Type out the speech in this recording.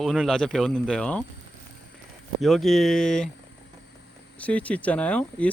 오늘 낮에 배웠는데요. 여기 스위치 있잖아요. 이